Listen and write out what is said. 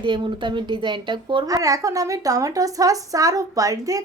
দিয়ে মূলত আমি ডিজাইনটা করবো। আর এখন আমি টমেটো সস চারোপাশ দিয়ে।